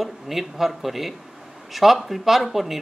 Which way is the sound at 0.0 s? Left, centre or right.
Centre.